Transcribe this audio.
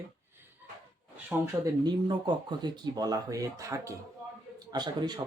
সংসদের নিম্ন কক্ষকে কি বলা হয়ে থাকে? আশা করি।